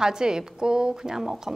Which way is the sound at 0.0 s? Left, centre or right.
Centre.